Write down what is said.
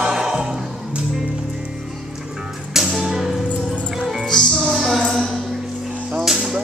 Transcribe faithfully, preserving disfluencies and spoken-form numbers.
Somebody.